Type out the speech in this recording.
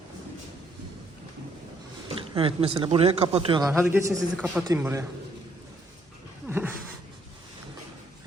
Evet, mesela buraya kapatıyorlar. Hadi geçin, sizi kapatayım buraya.